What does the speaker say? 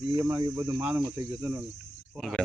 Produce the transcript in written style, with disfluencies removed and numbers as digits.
એ હમણાં એ બધું માનમાં થઈ ગયું હતું.